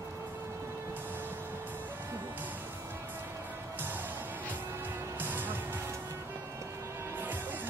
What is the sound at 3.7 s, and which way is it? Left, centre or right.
Music, right.